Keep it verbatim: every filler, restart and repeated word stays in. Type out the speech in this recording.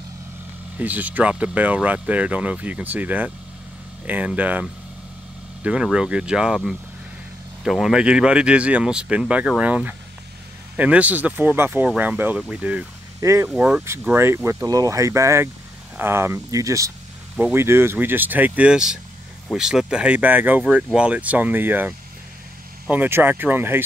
He's just dropped a bale right there. Don't know if you can see that. And um, doing a real good job. Don't wanna make anybody dizzy. I'm gonna spin back around. And this is the four by four round bale that we do. It works great with the little hay bag. Um, you just, what we do is we just take this, we slip the hay bag over it while it's on the, uh, on the tractor, on the hay